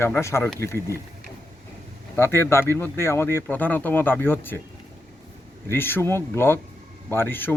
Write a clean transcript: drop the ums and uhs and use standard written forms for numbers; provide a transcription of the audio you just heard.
আমরা স্মারকলিপি দিই। তাতে দাবির মধ্যে আমাদের প্রধানতম দাবি হচ্ছে ঋষ্যমুখ ব্লক বা।